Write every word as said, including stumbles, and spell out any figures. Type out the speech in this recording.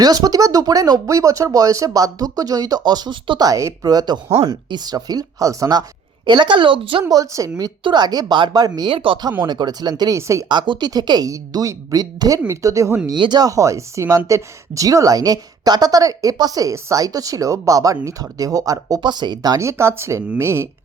বৃহস্পতিবার দুপুরে নব্বই বছর বয়সে বার্ধক্যজনিত অসুস্থতায় প্রয়াত হন ইসরাফিল হালসানা। এলাকার লোকজন বলছেন, মৃত্যুর আগে বারবার মেয়ের কথা মনে করেছিলেন তিনি। সেই আকুতি থেকেই দুই বৃদ্ধের মৃতদেহ নিয়ে যাওয়া হয় সীমান্তের জিরো লাইনে। কাঁটাতারের এপাশে শায়িত ছিল বাবার নিথর দেহ, আর ওপাশে দাঁড়িয়ে কাঁদছিলেন মেয়ে।